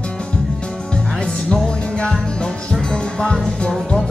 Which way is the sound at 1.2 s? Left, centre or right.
Centre.